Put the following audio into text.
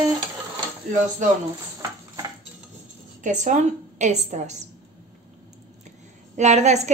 Los donuts, que son estas. La verdad es que